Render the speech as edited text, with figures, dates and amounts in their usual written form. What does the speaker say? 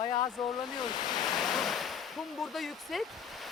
Bayağı zorlanıyoruz. Kum burada yüksek.